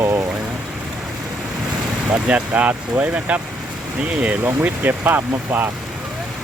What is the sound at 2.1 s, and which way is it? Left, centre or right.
Speech, right.